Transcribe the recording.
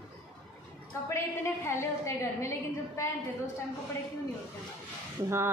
कपड़े इतने फैले होते हैं घर में, लेकिन जब पहनते तो उस टाइम कपड़े क्यों नहीं होते हमारे? हाँ।